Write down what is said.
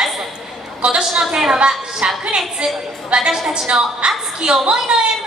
今年のテーマは灼熱、私たちの熱き思いの演舞。